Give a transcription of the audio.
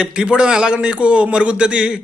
Tea పొడి ఎలాగ నీకు మరుగుద్ది?